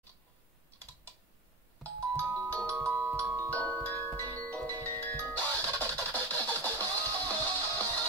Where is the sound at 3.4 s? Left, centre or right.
Centre.